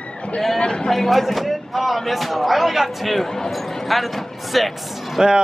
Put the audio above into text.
And Pennywise again. Oh, I missed them. I only got 2 out of 6. Well.